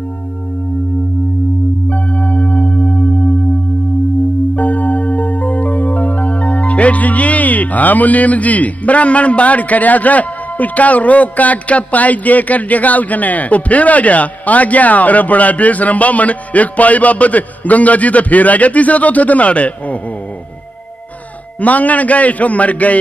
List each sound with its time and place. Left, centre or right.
1.9 s singing bowl: left
4.6 s music: left
21.5 s a man's voice: left